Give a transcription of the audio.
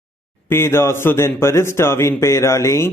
பிதா, சுதன், பரிசுத்த ஆவியின் பெயராலே.